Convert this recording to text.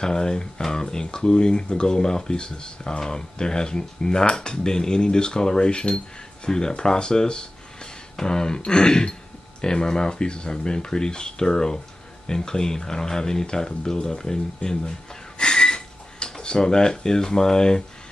Time, including the gold mouthpieces. There has not been any discoloration through that process, and my mouthpieces have been pretty sterile and clean. I don't have any type of buildup in them. So that is my